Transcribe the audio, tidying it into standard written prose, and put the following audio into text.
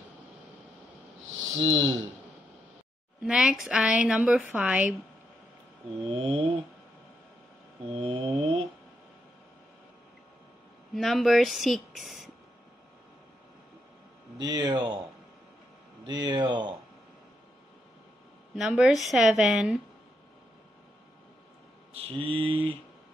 4。 Next ay number 5. 5、5。 Number 6. 6、6。 Number 7. 7。